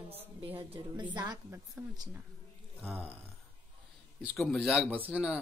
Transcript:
बेहद जरूरी है। मजाक मत समझना। हाँ, इसको मजाक मत समझना।